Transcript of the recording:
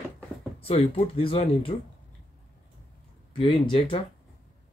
So you put this one into PoE injector.